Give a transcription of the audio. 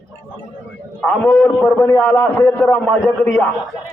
अमोल परभणी आला असेल तर माझ्याकडे या.